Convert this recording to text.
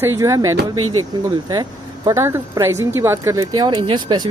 जो है मैनुअल में ही देखने को मिलता है। फटाफट प्राइसिंग की बात कर लेते हैं और इंजन स्पेसिफिकेशन।